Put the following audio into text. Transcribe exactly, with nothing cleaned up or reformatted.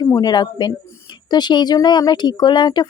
মনে রাখবেন। তো সেই জন্যই আমরা ঠিক করলাম একটা।